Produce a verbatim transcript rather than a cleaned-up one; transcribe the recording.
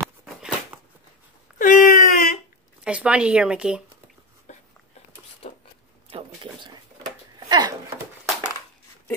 I spawned you here, Mickey. I'm stuck. Oh, Mickey, I'm sorry. Ah.